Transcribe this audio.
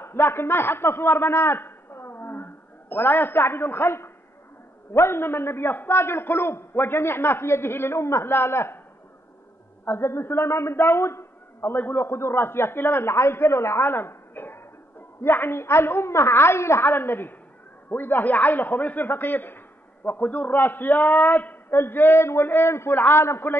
لكن ما يحط صور بنات ولا يستعبد الخلق، وإنما النبي يصطاد القلوب وجميع ما في يده للأمة لا له. أزيد من سليمان من داود، الله يقول وقدور راسيات إلى من؟ لعائلته ولا العالم؟ يعني الأمة عائلة على النبي، وإذا هي عائلة ما يصير فقير. وقدور راسيات الجن والإنس والعالم كله.